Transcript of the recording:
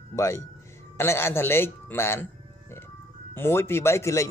3អានឹងអានថាលេខប៉ុន្មាន1 2 3គឺលេខ។